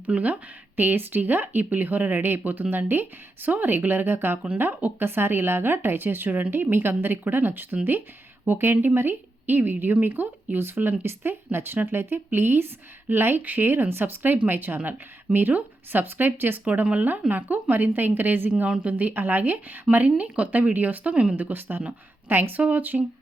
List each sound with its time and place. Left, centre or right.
0.1 s speech: right
0.8 s speech: right
8.4 s speech: right
13.4 s speech: right
14.0 s speech: right
16.8 s speech: right
17.1 s speech: right
18.8 s speech: right
20.1 s speech: right
21.3 s speech: right
22.8 s speech: right